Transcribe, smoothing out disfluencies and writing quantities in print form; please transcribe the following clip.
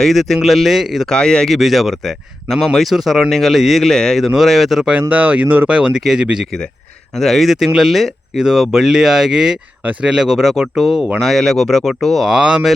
5 ತಿಂಗಳಲ್ಲಿ ಇದು ಕಾಯಿಯಾಗಿ ಬೀಜ ಬರುತ್ತೆ. ನಮ್ಮ ಮೈಸೂರು ಸರೌಂಡಿಂಗಲ್ಲಿ ಈಗಲೇ ಇದು 150 ರೂಪಾಯಿಂದ 200 ರೂಪಾಯಿ 1 ಕೆಜಿ ಬೀಜಕ್ಕಿದೆ. ಅಂದರೆ 5 ತಿಂಗಳಲ್ಲಿ ಇದು ಬಳ್ಳಿಯಾಗಿ ಹಸಿರೆಲೆ ಗೊಬ್ಬರ ಕೊಟ್ಟು, ಒಣ ಎಲೆ ಗೊಬ್ಬರ ಕೊಟ್ಟು ಆಮೇಲೆ.